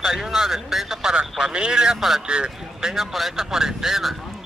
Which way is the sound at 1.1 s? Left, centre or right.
Centre.